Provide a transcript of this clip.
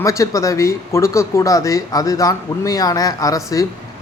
அமைச்சர் பதவி கொடுக்கக்கூடாது. அதுதான் உண்மையான அரசு.